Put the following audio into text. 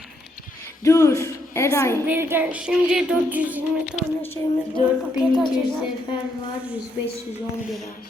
Dur Eray. Şimdi 420 tane şeyimiz var. Paket 4200 açacağız. sefer var. 100 511 var.